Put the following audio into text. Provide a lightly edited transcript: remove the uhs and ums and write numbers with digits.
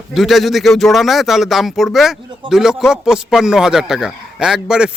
দুইটা যদি কেউ জোড়া নেয় তাহলে দাম পড়বে 2,55,000 টাকা একবারে।